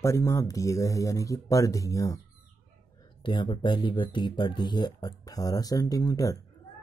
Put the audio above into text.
परिमाप दिए गए हैं, यानी कि परिधियाँ। तो यहाँ पर पहली वृत्त की परिधि है 18 सेंटीमीटर।